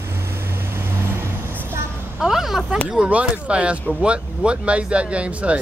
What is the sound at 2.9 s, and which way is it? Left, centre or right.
Speech, centre.